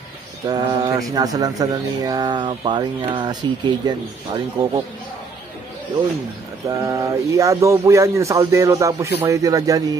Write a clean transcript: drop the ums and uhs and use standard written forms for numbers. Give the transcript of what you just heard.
At sinasalansan na ni paring CK dyan, paring Kokok. Yun. At i-adobo yan yung sa kaldero, tapos yung matitira dyan.